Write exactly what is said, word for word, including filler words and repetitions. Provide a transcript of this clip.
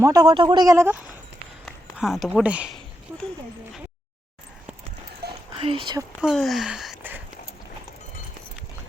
मोठा गोटा कुठे गेला का? हां, तो पुढे. आई शपथ.